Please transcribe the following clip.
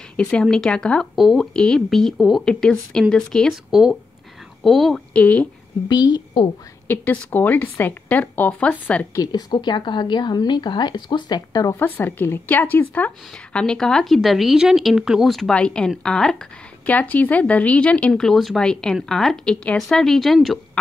इसे हमने क्या कहा? OABO। It is in this case OABO, it is called sector of a circle. इसको क्या कहा गया? हमने कहा इसको sector of a circle है। क्या चीज़ था? हमने कहा कि the region enclosed by an arc, क्या चीज़ है? The region enclosed by an arc, एक ऐसा रीजन जो